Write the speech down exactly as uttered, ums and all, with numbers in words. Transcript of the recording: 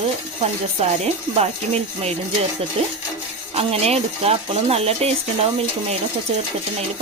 പഞ്ചസാരയും ബാക്കി മിൽക്ക് മെയ്ഡും ചേർത്തിട്ട് അങ്ങനെ എടുക്കുക. അപ്പോഴും നല്ല ടേസ്റ്റ് ഉണ്ടാവും മിൽക്ക് മെയ്ഡൊക്കെ ചേർത്തിട്ടുണ്ടെങ്കിൽ.